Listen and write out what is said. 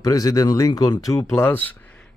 President Lincoln 2 Plus.